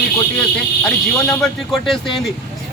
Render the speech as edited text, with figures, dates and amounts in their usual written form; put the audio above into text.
కొట్టివేస్తే, అరే GO number 3 కొట్టేస్తే ఏంది?